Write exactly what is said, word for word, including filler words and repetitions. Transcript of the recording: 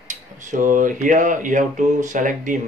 So here you have to select the